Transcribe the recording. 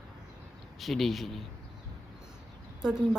Sithik sithik. Totimi.